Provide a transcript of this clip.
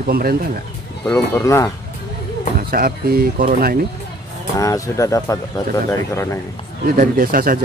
Pemerintah nggak? Belum pernah. Nah, saat di corona ini? Nah, sudah dapat bantuan dari corona ini. Ini dari desa saja.